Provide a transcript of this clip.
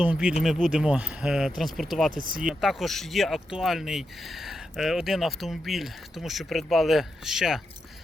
Автомобілі ми будемо транспортувати ці. Також є актуальний один автомобіль, тому що придбали ще.